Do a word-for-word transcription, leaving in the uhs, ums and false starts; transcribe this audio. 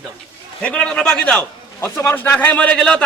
দাও, সেগুলো তোমরা বাকি দাও। অথচ মানুষ না খায় মরে গেলেও।